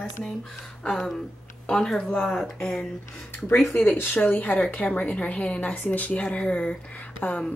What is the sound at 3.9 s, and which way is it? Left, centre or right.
Speech, left.